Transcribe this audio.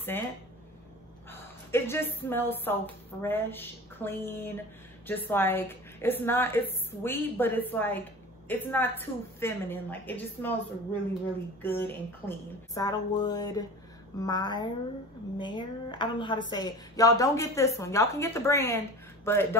Scent. It just smells so fresh, clean, just like, it's not, it's sweet, but it's like, it's not too feminine. Like, it just smells really, really good and clean. Saddlewood Myrrh, I don't know how to say it. Y'all don't get this one. Y'all can get the brand, but